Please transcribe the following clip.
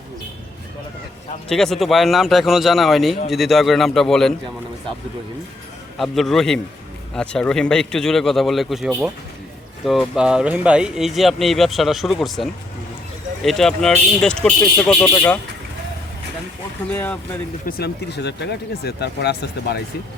ঠিক আছে, তো ভাইয়ের নামটা এখনও জানা হয়নি, যদি দয়া করে নামটা বলেন। আমার নাম হচ্ছে আব্দুর রহিম। আব্দুর রহিম। আচ্ছা রহিম ভাই, একটু জোরে কথা বললে খুশি হব। তো রহিম ভাই, এই যে আপনি এই ব্যবসাটা শুরু করছেন, এটা আপনার ইনভেস্ট করতে হচ্ছে কত টাকা? এটা আমি প্রথমে আপনার ইনভেস্ট করেছিলাম 30,000 টাকা, ঠিক আছে? তারপর আস্তে আস্তে বাড়াইছি।